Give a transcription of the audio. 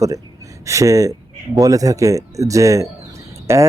সে বলে থাকে যে।